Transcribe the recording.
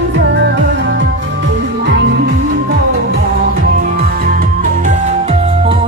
Giờ cùng anh câu hò hẹn.